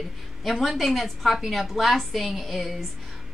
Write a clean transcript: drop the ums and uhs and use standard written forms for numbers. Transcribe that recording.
And one thing that's popping up last thing is